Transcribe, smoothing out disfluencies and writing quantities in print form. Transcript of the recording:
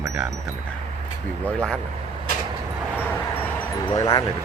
รมดาไม่ธรรมดา วิว100 ล้านอะ วิว100 ล้านเลยนะ